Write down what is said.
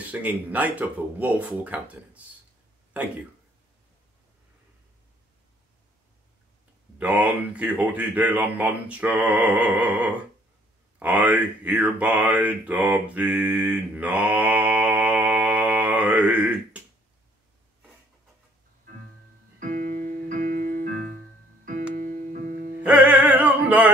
Singing Knight of the Woeful Countenance. Thank you. Don Quixote de la Mancha, I hereby dub thee Knight. Hail, Knight!